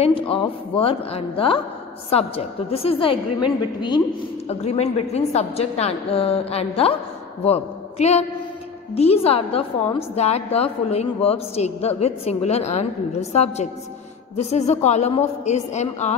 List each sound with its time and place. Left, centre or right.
0.0 s a woman's voice: left
4.5 s a woman's voice: left